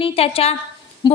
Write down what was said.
त्याच्या.